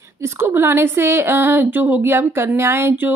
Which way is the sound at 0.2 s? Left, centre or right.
Right.